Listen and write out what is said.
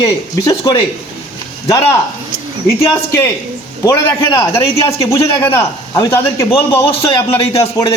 বিশেষ করে যারা ইতিহাসকে পড়ে দেখে না, যারা ইতিহাসকে বুঝে দেখে না, আমি তাদেরকে বলবো অবশ্যই আপনারা ইতিহাস পড়ে।